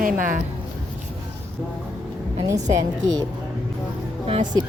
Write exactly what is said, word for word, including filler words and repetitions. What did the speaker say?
ให้มา อันนี้แสนกีบ ห้าสิบ